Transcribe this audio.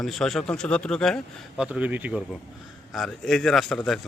মানে 6 শতাংশ যতটুকু হয় অতটুকু বিক্রি করবো। আর এই যে রাস্তাটা দেখছেন।